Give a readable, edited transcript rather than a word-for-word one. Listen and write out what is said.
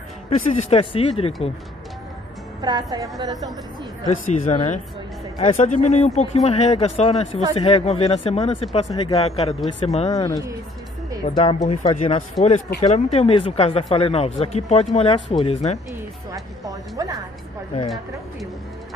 Precisa de estresse hídrico? Pra sair a floração precisa. Precisa, né? Isso. É só diminuir um pouquinho a rega só, né? Se você rega uma vez na semana, você passa a regar a cada 2 semanas. Isso mesmo. Vou dar uma borrifadinha nas folhas, porque ela não tem o mesmo caso da Phalaenopsis. Aqui pode molhar as folhas, né? Isso, aqui pode molhar, pode molhar tranquilo.